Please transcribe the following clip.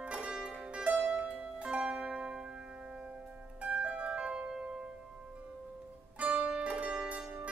(no speech)